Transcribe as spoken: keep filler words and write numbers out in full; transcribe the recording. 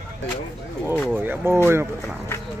Oh, ya boy, mapatna.